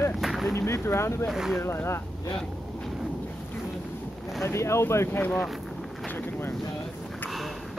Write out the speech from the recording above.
And then you moved around a bit and you were like that. Yeah. Like the elbow came off. Chicken wing. Yeah.